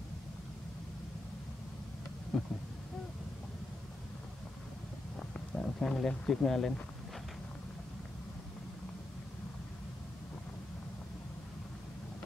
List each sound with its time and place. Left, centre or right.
2.3 s speech: centre
5.6 s speech: centre